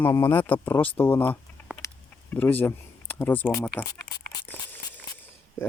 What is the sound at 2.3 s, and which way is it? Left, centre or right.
Speech, left.